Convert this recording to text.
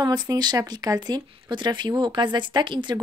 Mocniejsze aplikacji potrafiły ukazać tak intrygujący.